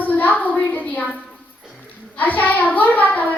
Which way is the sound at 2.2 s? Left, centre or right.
Left.